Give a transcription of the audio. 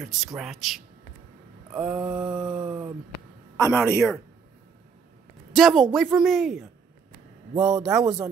Scratch. I'm out of here. Devil, wait for me! Well, that was